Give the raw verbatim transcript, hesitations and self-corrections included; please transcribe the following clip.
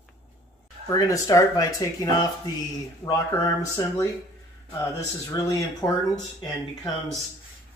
We're gonna start by taking off the rocker arm assembly. Uh, this is really important and becomes